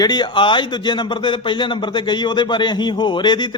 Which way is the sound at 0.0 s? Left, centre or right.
Centre.